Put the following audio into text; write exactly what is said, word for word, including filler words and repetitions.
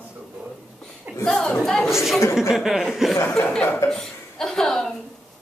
So, um,